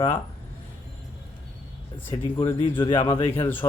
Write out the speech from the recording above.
Setting করে দিই। যদি আমাদের এখানে।